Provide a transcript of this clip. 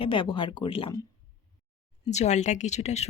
ব্যবহার করলাম। জলটা কিছুটা।